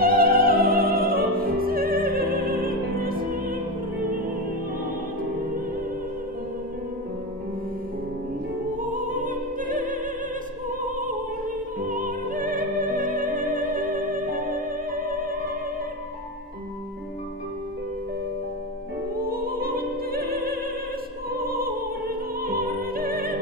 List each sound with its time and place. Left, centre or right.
0.0 s opera: right
8.7 s opera: right
11.9 s music: right
19.2 s music: right
22.4 s opera: right